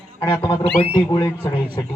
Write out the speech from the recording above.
आणि आता मात्र बंटी गोळे चढाईसाठी.